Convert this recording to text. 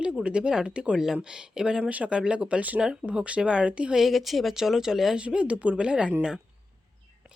গুরুদেবের আরতি করলাম। এবার আমার সকালবেলা গোপাল সোনার ভোগ সেবা আরতি হয়ে গেছে। এবার চলো চলে আসবে দুপুরবেলা রান্না।